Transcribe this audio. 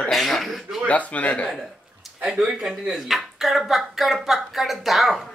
Time है 10 minute है। And do it continuously. पकड़ पकड़ पकड़ दाव।